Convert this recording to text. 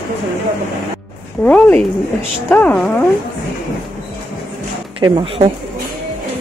Rolling Stone. Qué majo.